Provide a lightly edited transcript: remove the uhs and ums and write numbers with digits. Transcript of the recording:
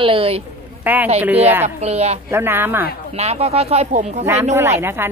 เลย แป้ง ใส่เกลือกับเกลือ แล้วน้ำอ่ะ น้ำก็ค่อยๆพรมค่อยๆ น้ำเท่าไหร่นะคะ?